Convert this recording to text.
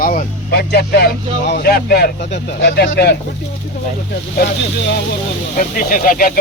52, 75, 76, 77, 77, 3277.